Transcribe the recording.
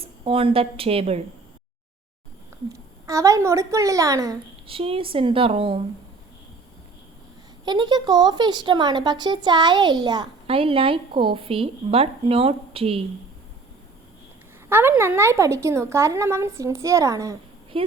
On the table. അവൾ മുറിക്കുള്ളിലാണ്. She is in the room. എനിക്ക് coffee ഇഷ്ടമാണ്, പക്ഷേ ചായ ഇല്ല. I like coffee, but not tea. അവൻ നന്നായി പഠിക്കുന്നു, കാരണം അവൻ സിൻസിയറാണ്. He